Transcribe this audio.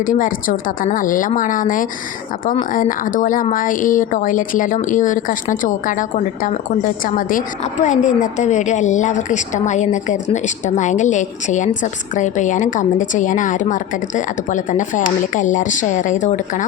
വരച്ചു കൊടുത്താൽ തന്നെ നല്ല മണമാണ്. അപ്പം അതുപോലെ നമ്മൾ ഈ ടോയ്ലറ്റിലെല്ലാം ഈ ഒരു കഷ്ണം ചോക്കട കൊണ്ടുവച്ചാൽ മതി. അപ്പോൾ എന്റെ ഇന്നത്തെ വീഡിയോ എല്ലാവർക്കും ഇഷ്ടമായി എന്ന് കരുതുന്നു. ഇഷ്ടമായെങ്കിൽ ലൈക്ക് ചെയ്യാൻ, സബ്സ്ക്രൈബ് ചെയ്യാനും കമൻറ്റ് ചെയ്യാനും ആരും മറക്കരുത്. അതുപോലെ തന്നെ ഫാമിലിക്ക് എല്ലാവരും ഷെയർ ചെയ്ത് കൊടുക്കണം.